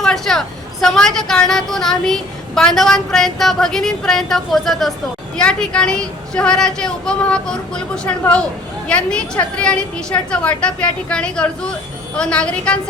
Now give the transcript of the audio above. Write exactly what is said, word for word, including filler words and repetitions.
वर्ष समाजकारणातून आम्ही बांधवांपर्यंत, भगिनींपर्यंत पोहोचत असतो. या ठिकाणी शहराचे उपमहापौर कुलभूषण भाऊ यांनी छत्री आणि टी शर्टचं वाटप या ठिकाणी गरजू अ, नागरिकांसाठी.